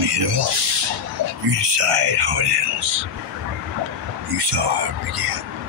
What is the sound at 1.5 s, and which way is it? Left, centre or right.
Speech, right.